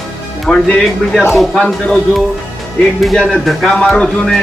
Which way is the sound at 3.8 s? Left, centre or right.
Centre.